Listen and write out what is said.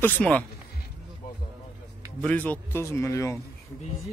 Tursiz buna? 130 million.